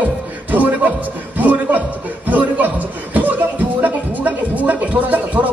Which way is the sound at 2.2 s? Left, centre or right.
Right.